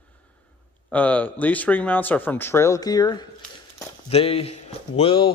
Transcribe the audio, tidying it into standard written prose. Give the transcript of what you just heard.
Leaf spring mounts are from Trailgear. They will